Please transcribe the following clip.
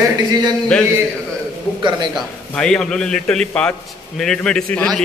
Decision ये book करने का। भाई हम लोग ने लिटरली 5 मिनट में डिसीजन।